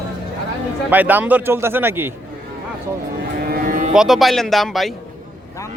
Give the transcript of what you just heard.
ভাই, দাম দর চলতেছে নাকি? কত পাইলেন দাম ভাই?